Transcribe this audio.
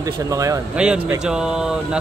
Condition mo ngayon? Ngayon, medyo.